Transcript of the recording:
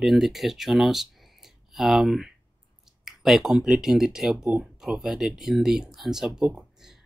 In the cash journals by completing the table provided in the answer book.